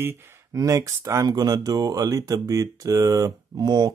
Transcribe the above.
Next I'm gonna do a little bit more.